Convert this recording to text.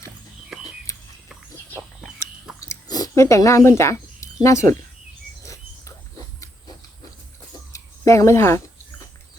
ไม่แต่งหน้าเพื่อนจ๋าหน้าสด แป้งไม่ทา